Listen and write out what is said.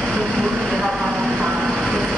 Please move to the help wanted sign.